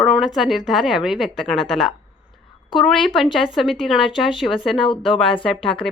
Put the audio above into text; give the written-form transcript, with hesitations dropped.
सोडवण्याचा निर्धार यावेळी व्यक्त करण्यात आला. कुरुळी पंचायत समिती गणाच्या शिवसेना उद्धव बाळासाहेब ठाकरे.